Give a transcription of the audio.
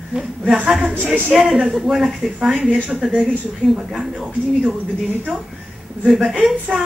ואחר כך כשיש ילד אז הוא על הכתפיים ויש לו את הדגל שהולכים בגן ורוקדים איתו, רוקדים איתו, ובאמצע.